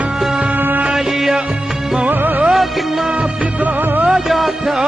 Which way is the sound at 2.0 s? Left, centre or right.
Right.